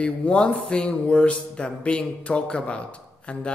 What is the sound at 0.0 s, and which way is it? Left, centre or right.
Speech, centre.